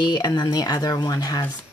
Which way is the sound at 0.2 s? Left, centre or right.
Left.